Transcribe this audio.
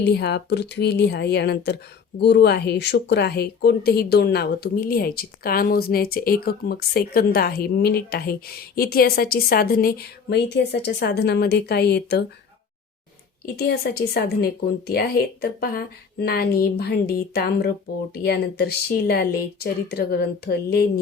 लिहा, पृथ्वी लिहा, यानंतर गुरु आहे, शुक्र आहे, कोणतेही दोन नावं तुम्ही लिहायची. काळ मोजण्याचे एकक मग सेकंद आहे, मिनिट आहे. इतिहासाची साधने, मग इतिहासाच्या साधनामध्ये काय येतं? इतिहासाची साधने कोणती आहेत? तर पहा, नाणी, भांडी, ताम्रपोट, यानंतर शिलालेख, चरित्रग्रंथ, लेणी.